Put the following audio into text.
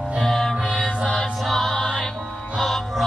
There is a time, a